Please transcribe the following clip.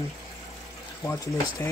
Watching this tank.